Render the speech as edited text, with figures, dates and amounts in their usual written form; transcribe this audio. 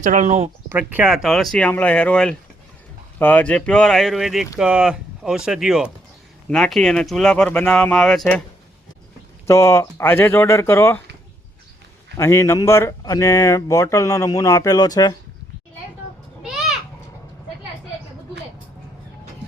નેચરલનું પ્રખ્યાત અળસી આમળા hair oil, જે pure આયુર્વેદિક ઔષધિઓ નાખી અને ચૂલા પર બનાવવામાં આવે છે. તો આજે જ ઓર્ડર કરો. અહીં નંબર અને બોટલનો નમૂનો આપેલો છે. જેટલા છે એટલે બધું લે.